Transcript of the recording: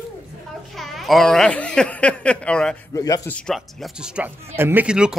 Okay. All right. All right. You have to strut. You have to strut and make it look.